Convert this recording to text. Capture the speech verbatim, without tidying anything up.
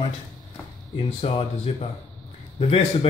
Inside the zipper. The vests have been